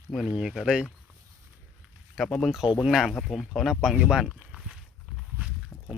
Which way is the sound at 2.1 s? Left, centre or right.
Centre.